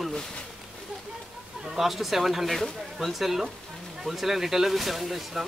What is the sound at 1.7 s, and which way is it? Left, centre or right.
Speech, centre.